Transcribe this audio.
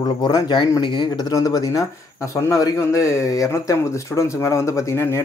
போடுறேன், ஜாயின் பண்ணிக்கோங்க. கிட்டத்தட்ட வந்து பார்த்தீங்கன்னா நான் சொன்ன வரைக்கும் வந்து 250 ஸ்டூடெண்ட்ஸுக்கு மேலே வந்து பார்த்தீங்கன்னா.